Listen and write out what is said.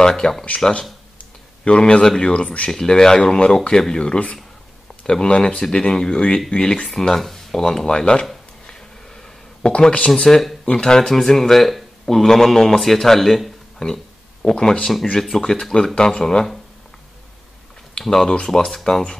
Yapmışlar. Yorum yazabiliyoruz bu şekilde veya yorumları okuyabiliyoruz. Tabi bunların hepsi dediğim gibi üyelik üstünden olan olaylar. Okumak içinse internetimizin ve uygulamanın olması yeterli. Hani okumak için ücretsiz okuya tıkladıktan sonra, daha doğrusu bastıktan sonra.